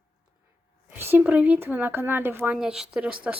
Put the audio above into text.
Всім привіт! Ви на каналі Ваня 400.